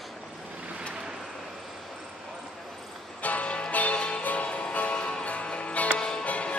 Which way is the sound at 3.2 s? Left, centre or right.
Left.